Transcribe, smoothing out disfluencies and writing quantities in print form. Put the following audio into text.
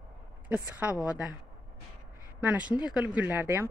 Issiq havoda. Mana shunday qilib gullarni ham.